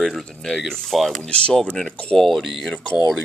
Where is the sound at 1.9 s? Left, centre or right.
Left.